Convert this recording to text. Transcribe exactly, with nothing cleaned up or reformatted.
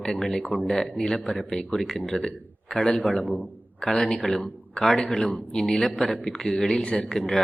தோட்டங்களைக் கொண்ட நிலப்பரப்பை குறிக்கின்றது. கடல் வளமும் கழனிகளும் காடுகளும் இந்நிலப்பரப்பிற்கு எழில் சேர்க்கின்ற.